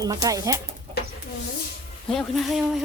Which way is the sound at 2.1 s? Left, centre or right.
Centre.